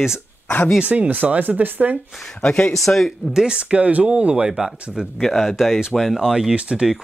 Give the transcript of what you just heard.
Have you seen the size of this thing? Okay, so this goes all the way back to the days when I used to do